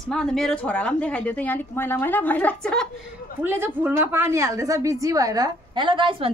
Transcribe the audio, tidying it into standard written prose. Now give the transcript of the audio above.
अन्त मेरो छोरालाई पनि देखाइदियो त, यहाँ अलिक मैला मैला भइरहेको छ। उसले चाहिँ फुलमा पानी हाल्दैछ बिजी भएर। हेलो गाइस भन्छ।